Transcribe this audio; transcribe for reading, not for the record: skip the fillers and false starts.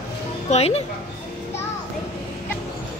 Koin?